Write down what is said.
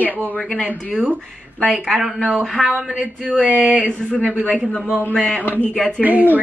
What we're gonna do. Like, I don't know how I'm gonna do it. It's just gonna be like in the moment when he gets here.